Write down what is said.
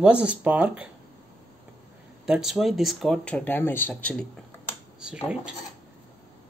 Was a spark, that's why this got damaged actually. So, right.